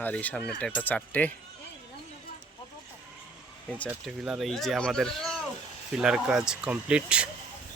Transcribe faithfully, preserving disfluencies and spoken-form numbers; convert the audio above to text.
আর এই সামনেটা একটা চারটে, এই চারটে পিলার। এই যে আমাদের পিলার কাজ কমপ্লিট।